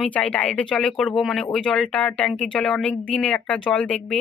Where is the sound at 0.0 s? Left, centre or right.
Left.